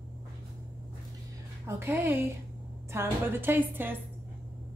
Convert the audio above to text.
Okay, time for the taste test.